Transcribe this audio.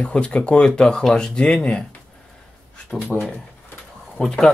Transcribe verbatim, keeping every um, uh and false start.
Хоть какое-то охлаждение, чтобы хоть как.